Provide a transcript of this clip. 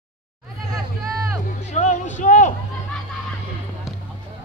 No chão, no chão!